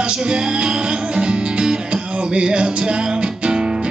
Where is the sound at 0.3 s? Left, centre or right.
Right.